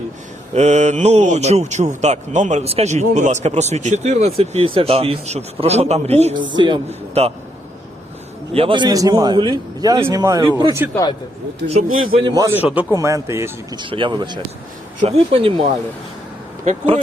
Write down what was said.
Ну, Номер. Чув, чув, так. Номер, скажіть, будь ласка, просвітіть. 1456. Так, про що там річ? Пункт 7. Так. Я вас не Наберіть в знімаю. Гуглі Я знімаю. І прочитайте. Щоб ви понимали, У вас що, документи є, якісь, що я вибачаюсь. Щоб ви понимали, какое